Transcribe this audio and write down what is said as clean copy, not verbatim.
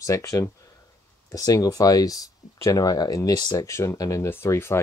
section, the single phase generator in this section, and then the three phase.